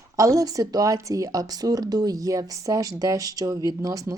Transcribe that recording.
Але в ситуації абсурду є все ж дещо відносно.